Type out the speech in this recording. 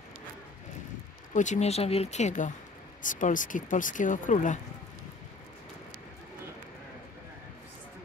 Włodzimierza Wielkiego z Polski, polskiego króla.